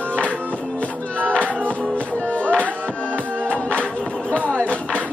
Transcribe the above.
5.